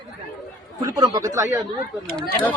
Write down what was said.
விழுப்புரம் பக்கத்துல ஐயா இந்த ஊர் பேர் என்ன?